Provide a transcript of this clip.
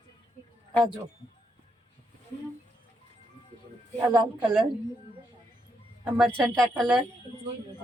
આ જો, આ લાલ કલર, આ મરચંટા કલર.